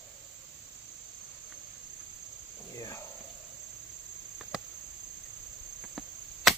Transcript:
Yeah.